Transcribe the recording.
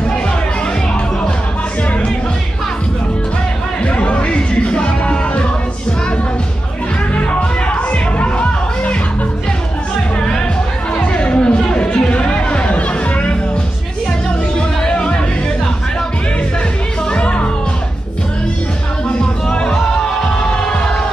内红一起翻。剑舞对决。学弟还叫学长。